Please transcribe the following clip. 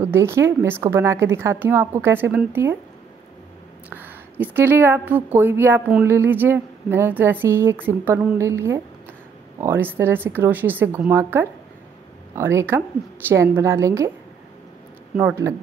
तो देखिए मैं इसको बना के दिखाती हूँ आपको कैसे बनती है। इसके लिए आप कोई भी आप ऊन ले लीजिए, मैंने तो ऐसी ही एक सिंपल ऊन ले ली है और इस तरह से क्रोशिया से घुमाकर और एक हम चैन बना लेंगे, नॉट लग।